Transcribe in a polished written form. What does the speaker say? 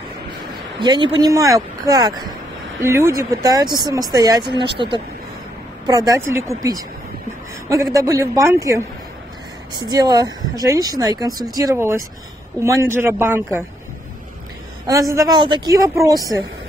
Я не понимаю, как люди пытаются самостоятельно что-то продать или купить. Мы когда были в банке, сидела женщина и консультировалась у менеджера банка. Она задавала такие вопросы.